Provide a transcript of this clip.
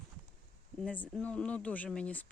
Не, ну, дуже мені.